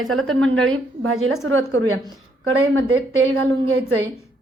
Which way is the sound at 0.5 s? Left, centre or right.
Centre.